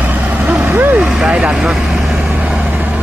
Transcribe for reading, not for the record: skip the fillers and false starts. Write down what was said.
สายดันเนาะ